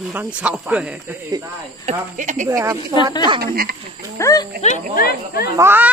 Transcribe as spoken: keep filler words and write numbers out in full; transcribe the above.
บังเสาเลย เองได้ เบื่อบอสจัง บอ